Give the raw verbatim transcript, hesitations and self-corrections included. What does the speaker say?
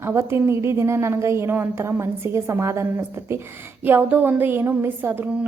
ಅವತ್ತಿನ ಇಡೀ ದಿನ ನನಗೆ ಏನೋ ಒಂಥರ ಮನಸ್ಸಿಗೆ ಸಮಾಧಾನ ಅನ್ನಿಸ್ತೈತಿ. ಯಾವುದೋ ಒಂದು ಏನೋ ಮಿಸ್ ಆದ್ರೂ.